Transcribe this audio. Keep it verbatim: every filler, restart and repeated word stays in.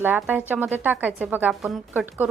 आता ह्याच्यामध्ये टाकायचे बघा, आपण कट करून.